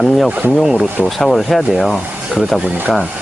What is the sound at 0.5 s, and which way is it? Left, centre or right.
Speech, centre.